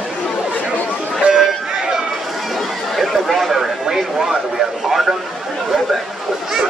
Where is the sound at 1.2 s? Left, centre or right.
Centre.